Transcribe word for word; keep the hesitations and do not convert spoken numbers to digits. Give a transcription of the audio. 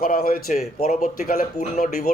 করা হয়েছে। পরবর্তীকালে পূর্ণ ডিভোর্স।